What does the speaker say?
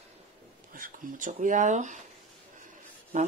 Pues con mucho cuidado.